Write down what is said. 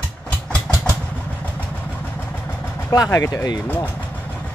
Klah hai kơ čơ ih mơh.